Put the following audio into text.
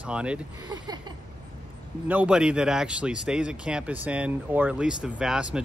Haunted. Nobody that actually stays at Campus Inn, or at least the vast majority.